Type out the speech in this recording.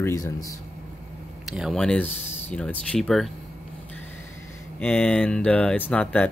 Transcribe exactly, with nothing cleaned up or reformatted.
Reasons. Yeah, one is, you know, it's cheaper, and uh, it's not that.